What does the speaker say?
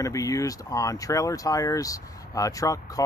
Going to be used on trailer tires, truck, car.